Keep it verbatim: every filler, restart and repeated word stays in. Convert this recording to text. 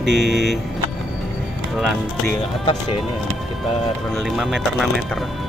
Di di atas ya, ini sekitar lima meter enam meter.